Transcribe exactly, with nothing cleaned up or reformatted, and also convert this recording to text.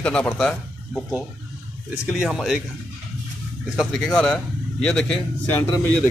करना पड़ता है बुक को। तो इसके लिए हम एक इसका तरीक़ेकार है, ये देखें सेंटर में, ये देखें।